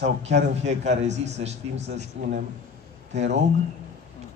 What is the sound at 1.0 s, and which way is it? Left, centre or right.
Speech, right.